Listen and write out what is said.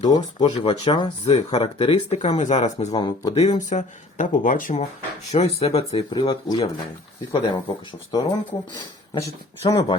До споживача з характеристиками. Зараз ми з вами подивимося та побачимо, що із себе цей прилад уявляє. Відкладемо поки що в сторонку. Значить, що ми бачимо?